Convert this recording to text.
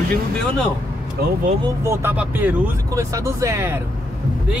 Hoje não deu não. Então vamos voltar pra Perus e começar do zero. Nem